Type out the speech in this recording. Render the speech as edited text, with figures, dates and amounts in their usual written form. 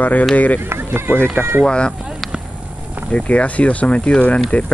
Barrio Alegre después de esta jugada, de que ha sido sometido durante